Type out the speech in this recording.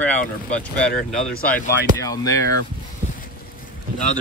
Ground are much better. Another side vine down there. Another.